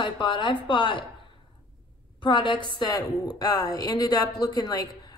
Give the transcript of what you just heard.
I've bought products that ended up looking like